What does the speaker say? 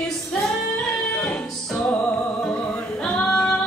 Sola.